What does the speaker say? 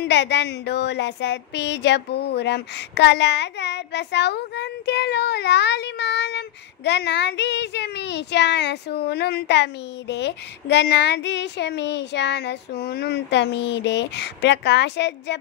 दण्डोलसर्पीजपूरं कलादर्पसौगन्ध्यलोलालिमालं गणाधीशमीशानसूनुं तमीडे गणाधीशमीशानसूनुं तमीडे. प्रकाशज्ज.